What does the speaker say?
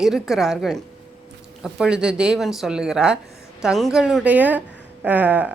இருக்கிறார்கள். அப்பொழுது தேவன் சொல்லுகிறார், தங்களுடைய